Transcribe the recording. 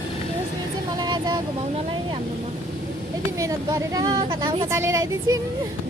रोशनी चाहिँ मलाई आज घुमाउनलाई हाम्रोमा यति मेहनत गरेर कता कता लिएर आइदिन्छन्।